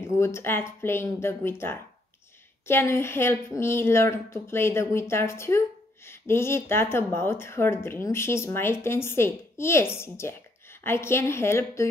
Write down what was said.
Good at playing the guitar. Can you help me learn to play the guitar too? Daisy thought about her dream. She smiled and said, "Yes, Jack, I can help. Do